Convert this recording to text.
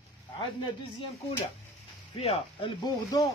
عندنا deuxième couleur فيها البوردو.